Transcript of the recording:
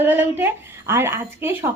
সকালবেলা উঠে। আর আজকে।